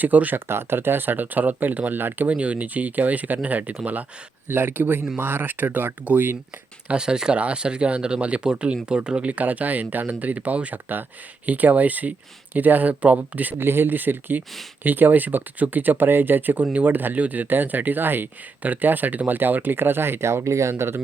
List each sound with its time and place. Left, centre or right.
0.0 s speech: right
0.3 s speech: right
2.0 s speech: right
2.3 s speech: right
4.4 s speech: right
7.0 s speech: centre
7.3 s speech: right
13.6 s speech: right
18.6 s speech: right
20.7 s speech: right